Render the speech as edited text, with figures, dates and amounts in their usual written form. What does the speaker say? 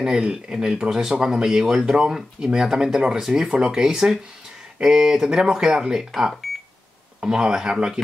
En el proceso cuando me llegó el dron, inmediatamente lo recibí, fue lo que hice. Tendríamos que darle a... Vamos a dejarlo aquí.